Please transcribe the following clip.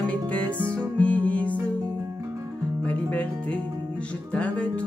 M'était soumise, ma liberté, je t'avais tout.